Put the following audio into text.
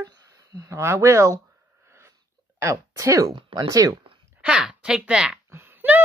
Oh, I will. Oh, 2. 1, 2. Ha! Take that. No!